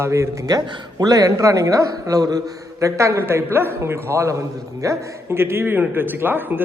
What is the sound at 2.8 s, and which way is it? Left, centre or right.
A man's voice, right.